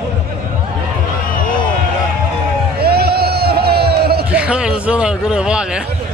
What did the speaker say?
Kaže se ona gore valje.